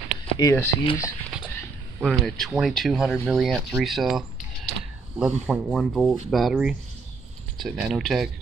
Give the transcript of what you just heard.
ESCs. Running a 2200 milliamp 3-cell, 11.1 volt battery. It's a Nanotec.